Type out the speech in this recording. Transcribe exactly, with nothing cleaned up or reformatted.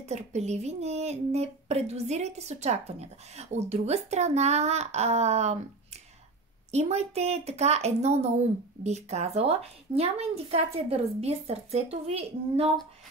Търпеливи, не, не предозирайте с очакванията. От друга страна, а, имайте така едно на ум, бих казала. Няма индикация да разбие сърцето ви, но